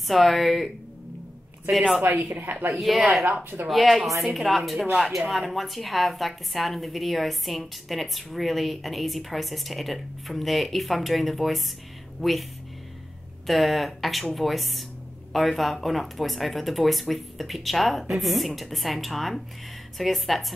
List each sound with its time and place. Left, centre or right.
0.0 s a woman's voice: centre
2.5 s speech: right
2.8 s a woman's voice: centre
13.5 s a woman's voice: centre